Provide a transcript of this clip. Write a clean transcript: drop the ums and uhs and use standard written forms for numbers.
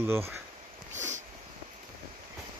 Though.